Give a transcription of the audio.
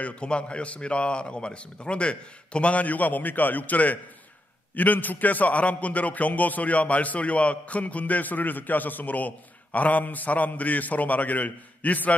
도망하였습니다 라고 말했습니다. 그런데 도망한 이유가 뭡니까? 6절에 이는 주께서 아람 군대로 병거 소리와 말소리와 큰 군대의 소리를 듣게 하셨으므로 아람 사람들이 서로 말하기를 이스라엘